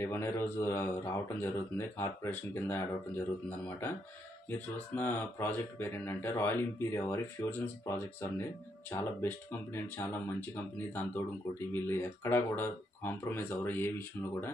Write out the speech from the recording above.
రేపు అనే రోజు రావటం జరుగుతుంది. కార్పొరేషన్ కింద యాడ్ అవటం జరుగుతుంది అనమాట. మీరు చూస్తున్న ప్రాజెక్ట్ పేరు ఏంటంటే రాయల్ ఇంపీరియా వారి ఫ్యూజన్స్ ప్రాజెక్ట్స్ అండి. చాలా బెస్ట్ కంపెనీ అండి, చాలా మంచి కంపెనీ. దాంతో ఇంకోటి వీళ్ళు ఎక్కడా కూడా కాంప్రమైజ్ అవ్వరు ఏ విషయంలో కూడా.